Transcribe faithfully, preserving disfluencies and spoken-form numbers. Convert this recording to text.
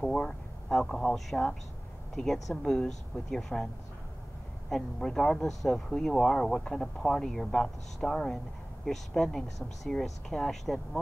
Four alcohol shops to get some booze with your friends. And regardless of who you are or what kind of party you're about to star in, you're spending some serious cash that most.